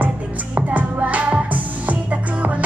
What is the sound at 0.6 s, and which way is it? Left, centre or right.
Music, right.